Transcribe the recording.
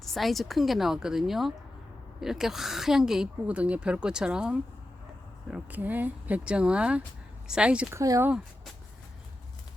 사이즈 큰 게 나왔거든요. 이렇게 하얀 게 이쁘거든요. 별꽃처럼. 이렇게 백정화 사이즈 커요.